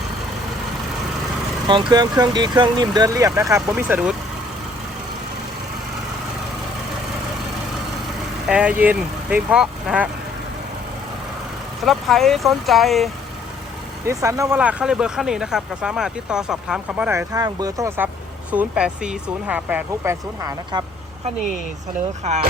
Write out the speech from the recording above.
ของเครื่องเครื่องดีเครื่องนิ่มเดินเรียบนะครับบ่มีสะดุด แอร์เย็นเพลงเพราะนะฮะ สำหรับใครสนใจ นิสสันนาวาร่าคาลิเบอร์คันนี้นะครับก็สามารถติดต่อสอบถามคำว่าได้ทางเบอร์โทรศัพท์ 0840586805 นะครับคันนี้เสนอขาย